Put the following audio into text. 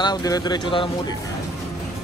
Dire-diretsu tana muli.